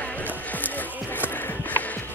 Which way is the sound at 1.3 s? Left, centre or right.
Left.